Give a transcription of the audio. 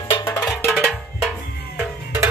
(no speech)